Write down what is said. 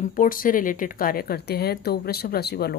Import से related कार्य करते हैं तो वृषभ राशि वालों।